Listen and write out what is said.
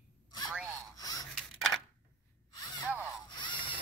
Green. Yellow.